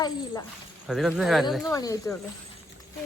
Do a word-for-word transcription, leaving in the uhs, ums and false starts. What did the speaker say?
ആയില്ല. പതിനൊന്നേ കാലല്ലേ? പതിനൊന്ന് മണി ആയിട്ടുള്ളൂ.